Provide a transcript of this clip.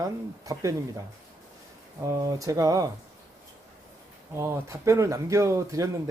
답변입니다. 제가 답변을 남겨드렸는데.